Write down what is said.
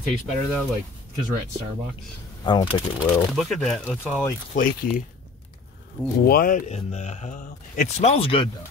Taste better though, because we're at Starbucks. I don't think it will. Look at that. It's all flaky. Ooh. What in the hell? It smells good though.